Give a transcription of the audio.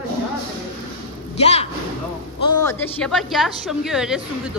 100། ཨོ་དེ་གཞས་པ་100་ཤོམ་གྱི་ཡོད་རེད་གསུང་གི་འདུག།